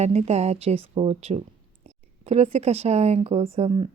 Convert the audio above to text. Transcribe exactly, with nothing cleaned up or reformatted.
తయారు చేసుకోవచ్చు. తులసి కషాయం కోసం.